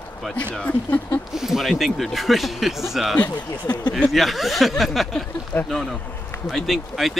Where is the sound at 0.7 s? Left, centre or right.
Left.